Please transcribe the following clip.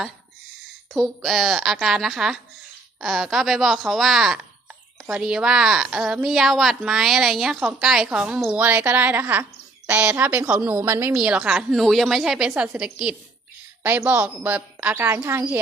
ทุกอาการนะคะ ก็ไปบอกเขาว่า พอดีว่ามียาหวัดไหมอะไรเงี้ยของไก่ของหมูอะไรก็ได้นะคะ แต่ถ้าเป็นของหนูมันไม่มีหรอกค่ะ หนูยังไม่ใช่เป็นสัตว์เศรษฐกิจ ไปบอกแบบอาการข้างเคียง